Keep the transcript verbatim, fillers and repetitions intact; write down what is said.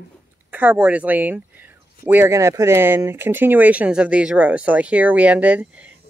Cardboard is laying, we are gonna put in continuations of these rows. So like here we ended.